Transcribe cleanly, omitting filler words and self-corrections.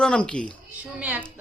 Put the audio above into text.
নাম কি? সুমি আক্তার।